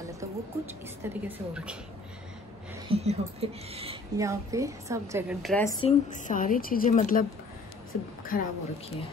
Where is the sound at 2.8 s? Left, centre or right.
Centre.